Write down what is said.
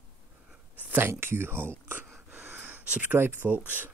Thank you, Hulk. Subscribe, folks.